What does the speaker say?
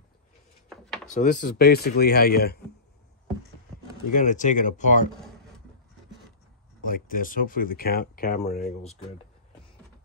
So this is basically how you're going to take it apart like this. Hopefully the camera angle is good.